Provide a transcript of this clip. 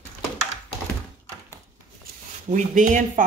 We then